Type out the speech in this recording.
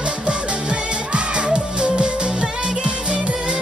나타났네. 얼굴은 빨개지는.